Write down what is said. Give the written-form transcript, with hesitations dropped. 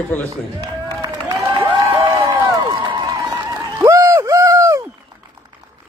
For listening.